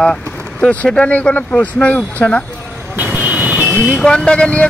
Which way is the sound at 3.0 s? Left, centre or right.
Right.